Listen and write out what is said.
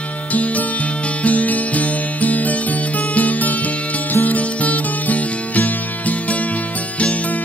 (no speech)